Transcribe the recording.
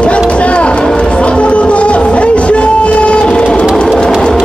キャッチャー坂本選手。